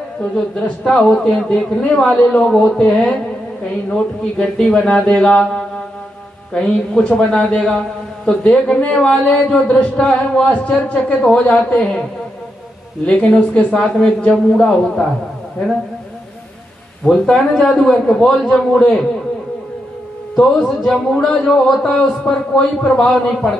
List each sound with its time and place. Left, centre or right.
0.2 s a man's voice: centre
13.0 s a man's voice: centre
17.0 s a man's voice: centre
18.4 s a man's voice: centre
20.3 s a man's voice: centre